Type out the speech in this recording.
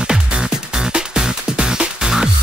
(no speech)